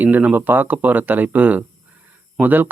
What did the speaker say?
இன்று நம்ம பார்க்க போகிற தலைப்பு முதல்.